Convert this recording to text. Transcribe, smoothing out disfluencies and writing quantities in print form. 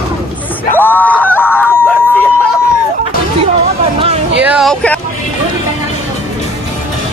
Yeah, okay.